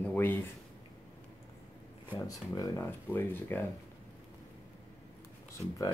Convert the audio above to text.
The weave, again, some really nice blues again. Some very